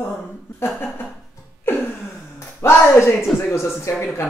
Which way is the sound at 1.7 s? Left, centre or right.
Left.